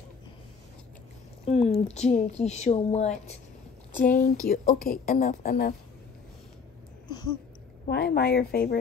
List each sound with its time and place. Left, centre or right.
1.4 s speech: left
7.1 s a sound: centre
7.8 s speech: left